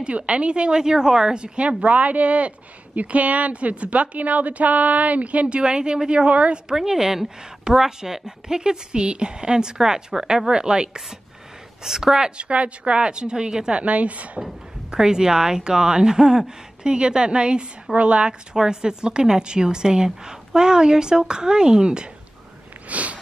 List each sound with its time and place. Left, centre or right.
0.0 s a woman's voice: right
1.4 s a woman's voice: right
1.7 s speech: right
5.6 s a woman's voice: right
6.2 s speech: right
6.7 s a woman's voice: centre
11.8 s speech: centre
12.4 s a woman's voice: right
13.7 s speech: right
15.0 s a woman's voice: right
18.5 s a woman's voice: right
22.8 s a sound: right